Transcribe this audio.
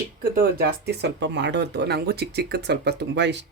ಚಿಕ್ಕದು ಜಾಸ್ತಿ ಸ್ವಲ್ಪ ಮಾಡೋದು. ನನಗೂ ಚಿಕ್ಕ ಚಿಕ್ಕದು ಸ್ವಲ್ಪ ತುಂಬ ಇಷ್ಟ.